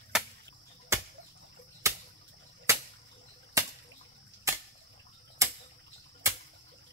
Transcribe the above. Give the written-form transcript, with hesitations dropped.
(no speech)